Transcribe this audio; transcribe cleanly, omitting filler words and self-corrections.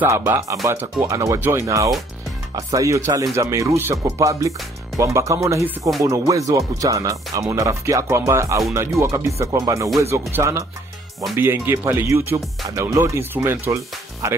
Saba ambaye atakuwa anawajoin hao. Sasa hiyo challenge ameirusha kwa public kwamba kama unahisi kwamba una uwezo wa kuchana ama una rafiki yako ambaye unajua kabisa kwamba ana uwezo wa kuchana, mwambie aingie pale YouTube adownload instrumental.